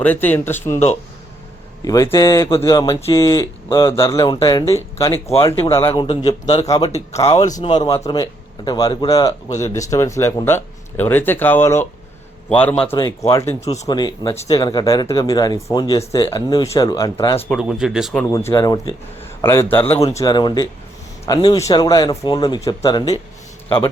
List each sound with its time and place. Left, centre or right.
0.0 s speech: centre
1.8 s speech: centre
5.8 s a man's voice: left
6.7 s speech: centre
17.5 s speech: centre
18.3 s a man's voice: centre